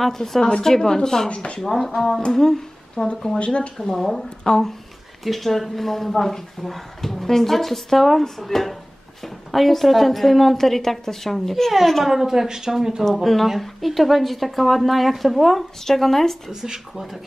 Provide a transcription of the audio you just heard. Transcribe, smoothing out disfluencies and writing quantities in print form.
A to co, gdzie bądź? To tam rzuciłam, a tu mam taką łazieneczkę małą. O. Jeszcze nie mam umywalki, która będzie tu stała. Sobie A jutro ten twój monter i tak to ściągnie. Nie, ale no to jak ściągnie, to obok, no. Nie? I to będzie taka ładna, jak to było? Z czego ona jest? Ze szkła.